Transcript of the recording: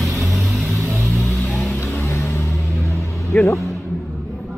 Yun, no?